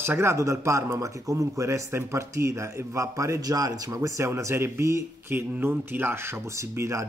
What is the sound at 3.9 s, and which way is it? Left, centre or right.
A man's voice, right.